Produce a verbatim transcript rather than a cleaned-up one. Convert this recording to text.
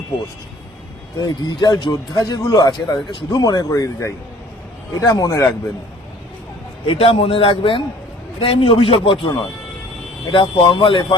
Post. তো এই digital যোদ্ধা যেগুলো আছে, তাদেরকে শুধু মনে করে দিতে চাই, এটা মনে রাখবেন, এটা মনে রাখবেন, এটা এমনি অভিযোগপত্র নয়, এটা ফর্মাল।